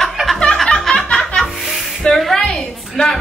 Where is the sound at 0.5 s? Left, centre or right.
Centre.